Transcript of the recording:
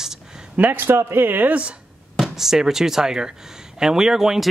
Next up is Sabertooth Tiger. And we are going to